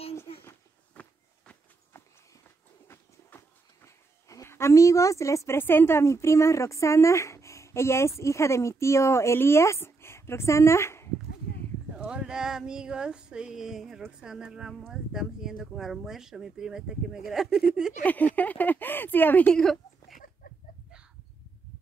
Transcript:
Amigos, les presento a mi prima Roxana. Ella es hija de mi tío Elías. Roxana. Hola amigos, soy Roxana Ramos. Estamos yendo con almuerzo. Mi prima está que me graba. Sí, amigos.